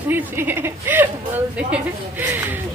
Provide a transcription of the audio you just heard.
दीजिए, बोल दीजिए।